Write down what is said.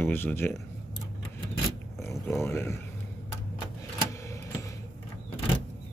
It was legit. I'm going in.